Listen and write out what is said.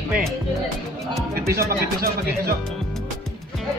Nih. Pakai pisau, pakai pisau, pakai pisau.